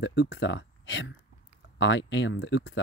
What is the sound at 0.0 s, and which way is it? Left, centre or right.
Speech, left.